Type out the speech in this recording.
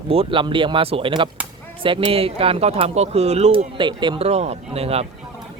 บูธลำเลียงมาสวยนะครับแซกนี่การเข้าทำก็คือลูกเตะเต็มรอบนะครับ